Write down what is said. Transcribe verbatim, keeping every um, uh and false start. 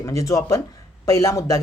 म्हणजे जो आपण पहिला मुद्दा.